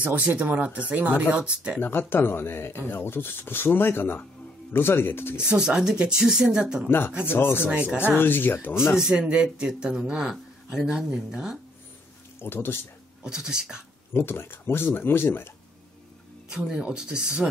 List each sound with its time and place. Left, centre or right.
0.0 s speech: right
1.8 s speech: left
5.5 s speech: centre
6.9 s speech: left
7.7 s speech: right
8.2 s speech: left
8.9 s speech: centre
12.4 s speech: left
13.2 s speech: centre
14.1 s speech: left
16.4 s speech: centre